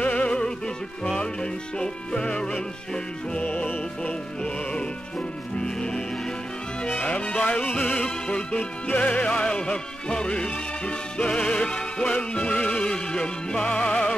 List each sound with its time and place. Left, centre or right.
0.0 s music: left
1.0 s music: centre
3.4 s music: left
5.6 s music: centre
7.1 s music: left
8.3 s music: centre